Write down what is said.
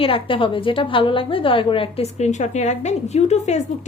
রাখতে হবে। যেটা ভালো লাগবে দয়া করে একটা স্ক্রিনশট নিয়ে রাখবেন। YouTube, Facebook.